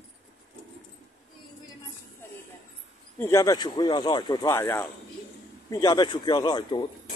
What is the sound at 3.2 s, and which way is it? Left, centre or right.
Speech, centre.